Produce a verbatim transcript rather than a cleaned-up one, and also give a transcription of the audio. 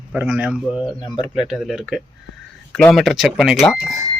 பாருங்கள், number number plate இதில் இருக்குது. கிலோமீட்டர் செக் பண்ணிக்கலாம்.